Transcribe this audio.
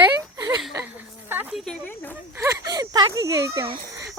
થાકી ગઈ કે હું.